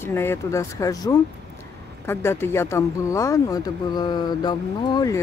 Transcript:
Я туда схожу. Когда-то я там была, но это было давно, лет.